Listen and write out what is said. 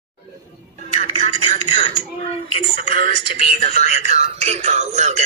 Cut, cut, cut, cut. It's supposed to be the Viacom pinball logo.